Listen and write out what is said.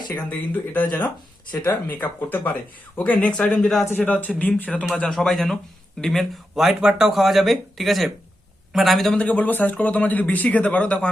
সেখান থেকে কিন্তু এটা যেন সেটা মেকআপ করতে পারে। ওকে, নেক্সট আইটেম যেটা আছে সেটা হচ্ছে ডিম। সেটা তোমরা জানো, সবাই জানো, ডিমের হোয়াইট পার্টটাও খাওয়া যাবে, ঠিক আছে। বাট আমি তোমাদেরকে বলবো, সাজেস্ট করবো তোমরা যদি বেশি খেতে পারো, দেখো।